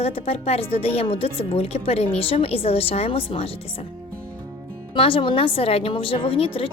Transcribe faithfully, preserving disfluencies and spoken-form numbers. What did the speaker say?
Тепер перець додаємо до цибульки, перемішуємо і залишаємо смажитися. Смажимо на середньому вже вогні три.